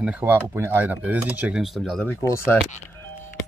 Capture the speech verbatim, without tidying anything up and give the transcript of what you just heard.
Nechová úplně A jedna pět hvězdiček, nevím, co tam dělá za se.